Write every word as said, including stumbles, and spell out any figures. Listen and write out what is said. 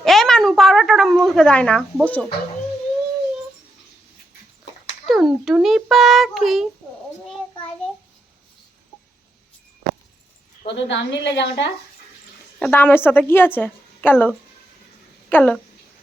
এই মানু, পাউডার টাউডার মুখে দেয় না, বসো। টুনটুনি পাখি। কত দাম নিলে জামাটা? দামের সাথে কি আছে? কেন কেন?